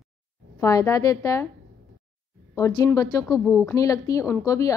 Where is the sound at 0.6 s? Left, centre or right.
Centre.